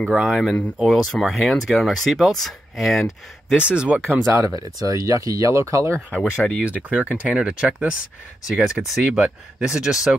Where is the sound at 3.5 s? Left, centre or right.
Right.